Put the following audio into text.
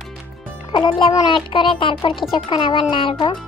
হলুদ লবণ অ্যাড করে তারপর কিছুক্ষণ আবার নাড়বো।